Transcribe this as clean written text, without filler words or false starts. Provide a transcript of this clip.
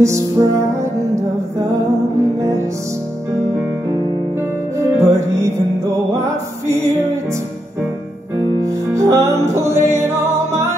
Is frightened of the mess, but even though I fear it, I'm playing all my